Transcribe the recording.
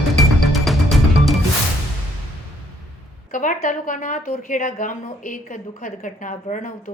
કવાંટ તાલુકાના તુરખેડા ગામનો એક દુઃખદ ઘટના વર્ણવતો.